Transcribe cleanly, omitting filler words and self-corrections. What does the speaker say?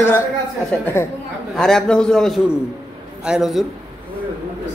আরে আপনার হুজুর হবে শুরু। আয়ন হুজুর।